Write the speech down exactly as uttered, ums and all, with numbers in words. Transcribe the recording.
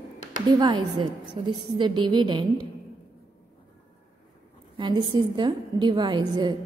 Divisor. So this is the dividend and this is the divisor.